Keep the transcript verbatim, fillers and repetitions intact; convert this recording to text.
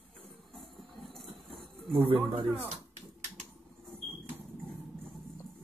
Move in, buddies.